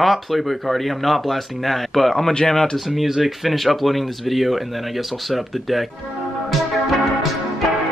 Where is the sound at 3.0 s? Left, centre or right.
Centre.